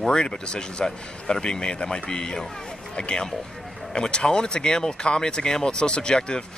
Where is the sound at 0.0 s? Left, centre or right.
Left.